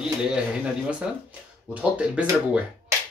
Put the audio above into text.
اللي هي هنا دي مثلا، وتحط البذرة جواها.